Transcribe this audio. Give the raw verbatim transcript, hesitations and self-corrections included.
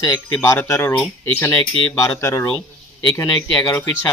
একটি বারো তেরো রুম, এখানে একটি বারো তেরো রুম, এখানে একটি এগারো ফিট সাত।